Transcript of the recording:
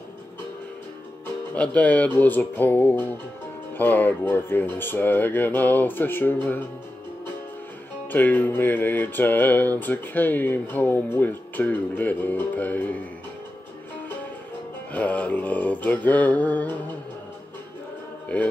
My dad was a poor, hard-working Saginaw fisherman. Too many times he came home with too little pay. I loved a girl.